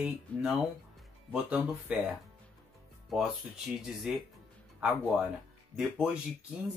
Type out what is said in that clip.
Não botando fé. Posso te dizer agora. Depois de 15